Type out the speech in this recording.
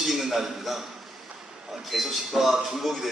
있는 날입니다. 개소식과 중복이.